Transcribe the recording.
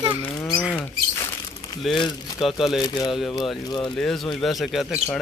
लेज काका लेके आ गया, वाह जी वाह। लेज वैसे कहते हैं खाने।